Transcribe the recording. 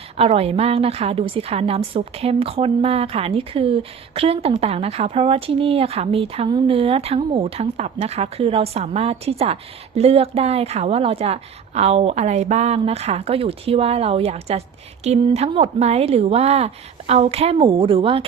อร่อยมากนะคะ ดูสิคะน้ำซุปเข้มข้นมากค่ะ นี่คือเครื่องต่างๆนะคะ เพราะว่าที่นี่อะค่ะมีทั้งเนื้อทั้งหมูทั้งตับนะคะ คือเราสามารถที่จะเลือกได้ค่ะว่าเราจะเอาอะไรบ้างนะคะ ก็อยู่ที่ว่าเราอยากจะกินทั้งหมดไหมหรือว่าเอาแค่หมูหรือว่า